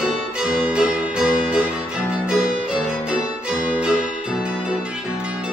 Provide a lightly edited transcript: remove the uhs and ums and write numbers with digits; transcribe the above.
(no speech)